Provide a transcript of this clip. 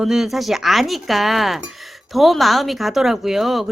저는 사실 아니까 더 마음이 가더라고요.